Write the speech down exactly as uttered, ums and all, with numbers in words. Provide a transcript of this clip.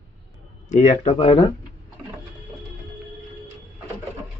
এই একটা পায়রা।